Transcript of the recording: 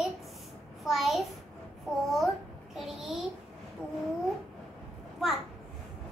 6, 5, 4, 3, 2, 1.